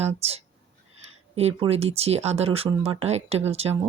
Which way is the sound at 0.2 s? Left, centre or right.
Right.